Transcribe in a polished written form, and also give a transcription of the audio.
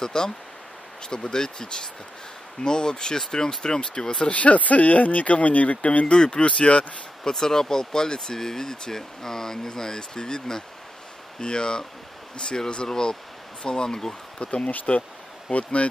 Там, чтобы дойти чисто. Но вообще стрём-стрёмски возвращаться я никому не рекомендую. Плюс я поцарапал палец себе, видите, не знаю, если видно, я себе разорвал фалангу, потому что вот на